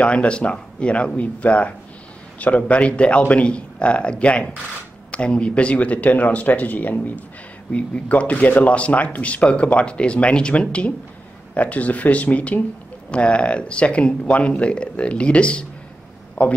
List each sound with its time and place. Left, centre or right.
0.0 s speech: centre